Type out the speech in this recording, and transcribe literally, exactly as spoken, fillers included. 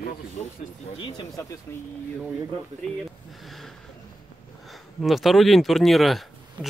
Собственности детям, соответственно, и На второй день турнира.